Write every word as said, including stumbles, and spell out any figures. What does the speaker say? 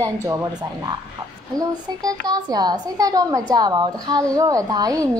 တန့်ကျော်ပေါ့ဒီဇိုင်နာ။ဟုတ်ဘလို့စိတ်ဓာတ်ကျစရာစိတ်ဓာတ်တော့မကျပါဘူး။တခါလေတော့ဒါကြီး။